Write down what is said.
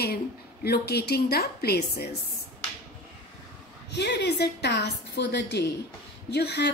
In locating the places. Here is a task for the day. You have